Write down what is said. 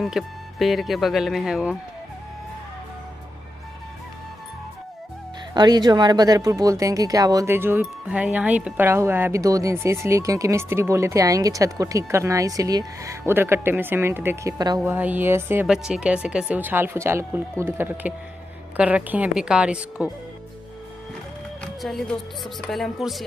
के पेड़ के बगल में है वो। और ये जो हमारे बदरपुर बोलते हैं कि क्या बोलते हैं, जो भी है यहाँ ही पे पड़ा हुआ है अभी 2 दिन से, इसलिए क्योंकि मिस्त्री बोले थे आएंगे छत को ठीक करना है, इसलिए उधर कट्टे में सीमेंट देखिए पड़ा हुआ है। ये ऐसे बच्चे कैसे कैसे उछाल फुछाल कूद कूद कर रखे हैं बेकार इसको। चलिए दोस्तों, सबसे पहले हम कुर्सी।